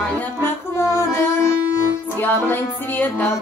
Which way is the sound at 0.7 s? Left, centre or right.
Left.